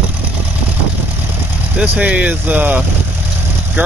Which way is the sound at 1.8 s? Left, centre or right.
Right.